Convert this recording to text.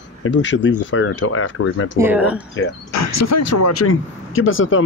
Maybe we should leave the fire until after we've met the little one. Yeah. So thanks for watching. Give us a thumbs